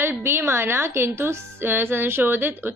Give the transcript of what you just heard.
B माना, किंतु संशोधित।